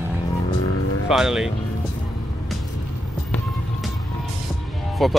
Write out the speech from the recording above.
Finally. 4+